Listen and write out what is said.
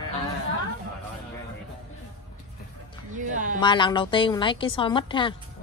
Mà lần đầu tiên mình lấy cái xôi mít ha.